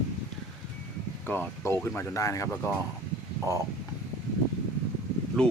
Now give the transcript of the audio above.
ก็โตขึ้นมาจนได้นะครับ แล้วก็ ออกลูก